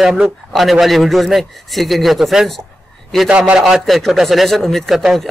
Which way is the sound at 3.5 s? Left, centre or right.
Centre.